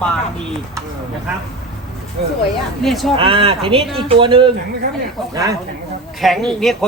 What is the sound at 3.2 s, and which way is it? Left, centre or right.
Speech, right.